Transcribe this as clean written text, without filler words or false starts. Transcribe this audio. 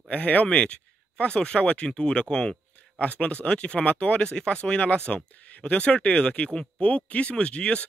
É realmente, faça o chá ou a tintura com as plantas anti-inflamatórias e faça uma inalação. Eu tenho certeza que com pouquíssimos dias